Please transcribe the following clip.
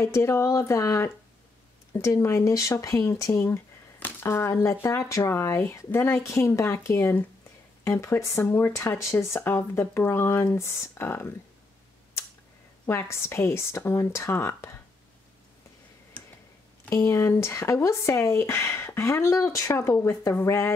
I did all of that, did my initial painting, and let that dry. Then I came back in and put some more touches of the bronze wax paste on top. And I will say I had a little trouble with the red.